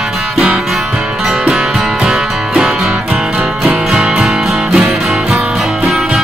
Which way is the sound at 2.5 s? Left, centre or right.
Centre.